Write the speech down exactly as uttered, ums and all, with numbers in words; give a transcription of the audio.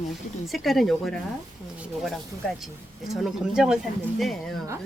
색깔은 요거랑 음, 요거랑 두 가지. 저는 검정을 샀는데 어.